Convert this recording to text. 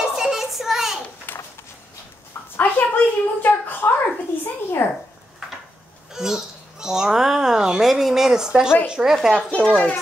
I can't believe you moved our car and put these in here. Wow, maybe he made a special trip afterwards.